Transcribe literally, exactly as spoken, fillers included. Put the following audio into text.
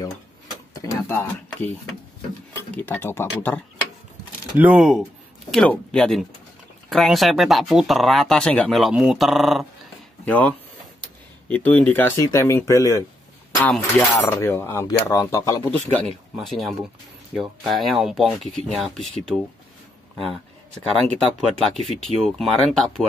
Yo, ternyata ki kita coba puter. Loh, iki lo, liatin. Crankshaft tak puter, atasnya nggak melok muter. Yo. Itu indikasi timing belt ya. Ambyar yo, ambyar rontok. Kalau putus enggak nih, masih nyambung. Yo, kayaknya ompong giginya habis gitu. Nah, sekarang kita buat lagi video. Kemarin tak buat.